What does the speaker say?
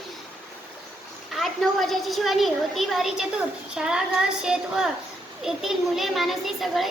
8-9 वर्षाची शिवानी होती भारी चतुर. शाळा, घर, शेत व येथील मुले माणसे सगळे.